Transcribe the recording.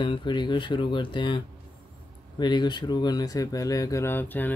Video को शुरू करते हैं। वीडियो को शुरू करने से पहले अगर आप चैनल।